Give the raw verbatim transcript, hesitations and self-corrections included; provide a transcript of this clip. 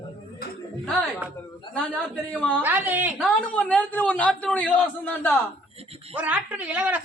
டேய், நான் யார் தெரியுமா? யாரு? நானும் ஒரு நேரத்தில் ஒரு நாட்டினுடைய இளவரசன் தான்டா. ஒரு நாட்டுடைய இளவரசன்.